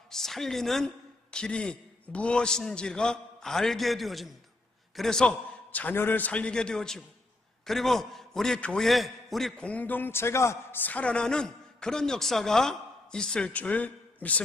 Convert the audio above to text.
살리는 길이 무엇인지가 알게 되어집니다. 그래서 자녀를 살리게 되어지고, 그리고 우리 교회, 우리 공동체가 살아나는 그런 역사가 있을 줄 믿습니다.